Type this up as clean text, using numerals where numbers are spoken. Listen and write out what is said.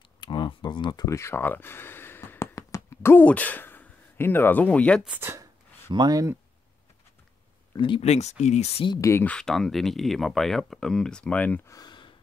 Ja, das ist natürlich schade. Gut, Hinderer. So, jetzt mein Lieblings-EDC-Gegenstand, den ich eh immer bei habe, ist mein